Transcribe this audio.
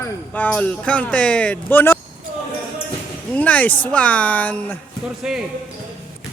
Foul counted. Bono. Nice one. 14.